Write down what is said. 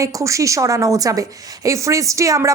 খুশি সরানোও যাবে। এই ফ্রিজটি আমরা।